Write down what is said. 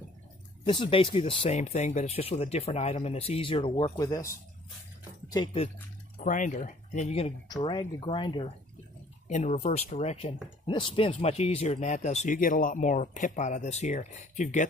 This is basically the same thing, but it's just with a different item, and it's easier to work with this. You take the grinder, and then you're going to drag the grinder in the reverse direction. And this spins much easier than that does, so you get a lot more pip out of this here. If you've got